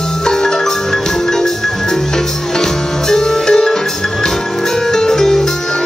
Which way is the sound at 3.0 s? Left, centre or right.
Centre.